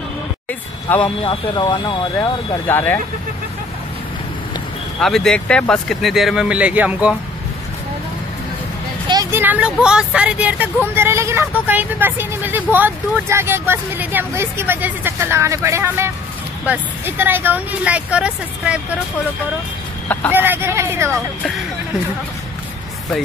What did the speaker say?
अब हम यहाँ से रवाना हो रहे हैं और घर जा रहे हैं। अभी देखते हैं बस कितनी देर में मिलेगी हमको। एक दिन हम लोग बहुत सारी देर तक घूमते रहे, लेकिन हमको कहीं भी बस ही नहीं मिलती। बहुत दूर जाके एक बस मिली थी हमको, इसकी वजह से चक्कर लगाने पड़े हमें। बस इतना ही कहूंगी, लाइक करो, सब्सक्राइब करो, फॉलो करो, बेल आइकन घंटी दबाओ। सही।